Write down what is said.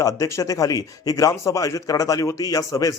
अध्यक्षतेखाली ही ग्रामसभा आयोजित करण्यात आली होती. या सभेस